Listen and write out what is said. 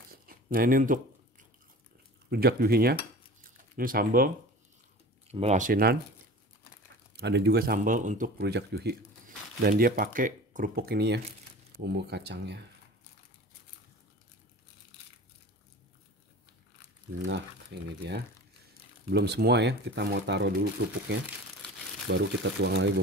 Nah, ini untuk rujak juhinya. Ini sambal, sambal asinan. Ada juga sambal untuk rujak juhi. Dan dia pakai kerupuk ini ya, bumbu kacangnya. Nah, ini dia. Belum semua ya, kita mau taruh dulu kerupuknya. Baru kita tuang lagi.